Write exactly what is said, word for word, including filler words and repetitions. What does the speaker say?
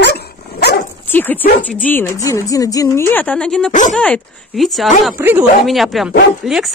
Тихо, тихо, тихо. Дина, Дина, Дина, Дина. Нет, она не нападает. Видите, она прыгала на меня прям. Лекс.